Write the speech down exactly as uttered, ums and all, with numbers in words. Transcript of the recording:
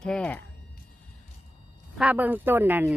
แท้ ผ้าเบื้องต้นนั่น